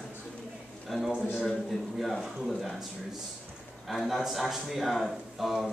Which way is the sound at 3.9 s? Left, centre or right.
Centre.